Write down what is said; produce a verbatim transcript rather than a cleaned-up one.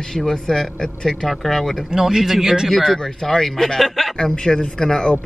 She was a, a TikToker. I would have. No, she's a YouTuber. YouTuber. YouTuber. Sorry, my bad. I'm sure this is gonna open.